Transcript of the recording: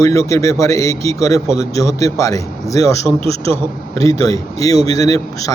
ওই লোকের ব্যাপারে এ কি করে প্রযোজ্য হতে পারে যে অসন্তুষ্ট হৃদয়ে এই অভিযানে?